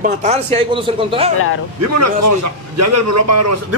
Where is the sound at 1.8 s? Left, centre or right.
Right.